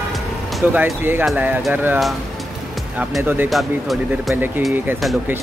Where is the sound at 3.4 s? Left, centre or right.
Centre.